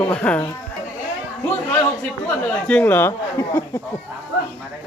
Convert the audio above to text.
มา พูด160ถ้วนเลย จริงเหรอ?